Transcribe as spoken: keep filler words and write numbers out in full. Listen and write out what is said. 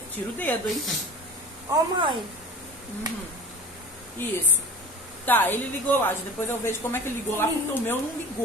Tira o dedo, hein? Ó, mãe. Uhum. Isso. Tá, ele ligou lá. Depois eu vejo como é que ele ligou lá, porque o meu não ligou.